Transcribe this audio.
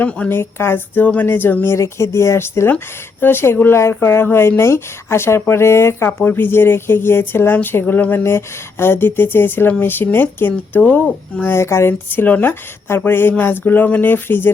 অনেক কাজও মানে জমিয়ে রেখে দিয়ে আসছিলাম, তো সেগুলো আর করা হয় নাই। আসার পরে কাপড় ভিজিয়ে রেখে গিয়েছিলাম, সেগুলো মানে দিতে চেয়েছিলাম মেশিনে, কিন্তু কারেন্ট ছিল না। তারপরে এই মাছগুলো মানে ফ্রিজে।